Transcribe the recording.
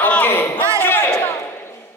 Ok. Dale, guacho.